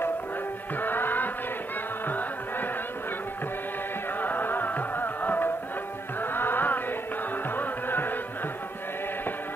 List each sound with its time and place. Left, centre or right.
0.7 s music: left
4.2 s music: left